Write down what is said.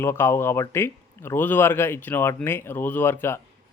కావు కాబట్టి రోజువారీగా ఇచ్చిన వాటిని రోజువారీగా.